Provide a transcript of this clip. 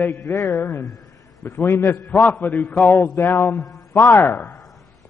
There and between this prophet who calls down fire.